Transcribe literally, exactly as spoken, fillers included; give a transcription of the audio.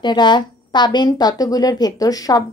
আপনারা পাবেন ততগুলোর ভেতর সব।